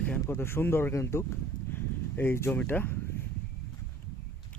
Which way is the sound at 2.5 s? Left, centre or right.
Left.